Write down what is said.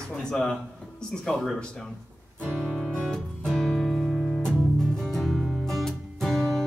This one's called Riverstone.